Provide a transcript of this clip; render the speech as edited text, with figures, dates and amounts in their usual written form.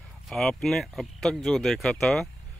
आपने अब तक जो देखा था।